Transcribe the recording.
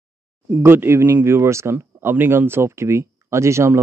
Good evening, viewers khan. Apni khan sob ke bi aji sham la.